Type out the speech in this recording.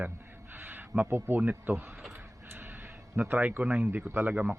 Mapupunit to. Na-try ko na, hindi ko talaga.